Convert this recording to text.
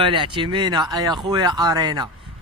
تيمينا ايا خويا ارينا.